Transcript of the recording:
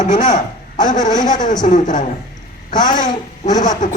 அப்படின்னா அதுக்கு ஒரு வழிகாட்டுதல் சொல்லியிருக்கிறாங்க. காலை வழிபாட்டு.